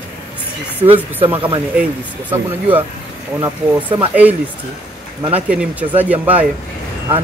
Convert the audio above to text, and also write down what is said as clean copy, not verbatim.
Siwezi kusema kama ni A-list kwa sababu unajua unaposema A-list manake ni mchezaji ambaye.